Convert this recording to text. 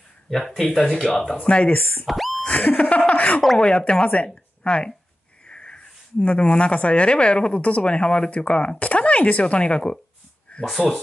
やっていた時期はあったんですか？ないです。ほぼやってません。はい。でもなんかさ、やればやるほどドツボにはまるっていうか、汚いんですよ、とにかく。まあそうです。